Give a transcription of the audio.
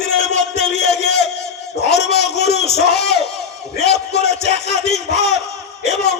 মধ্যে নিয়ে গিয়ে ধর্মগুরু সহ রেপ করেছে একাধিকবার এবং।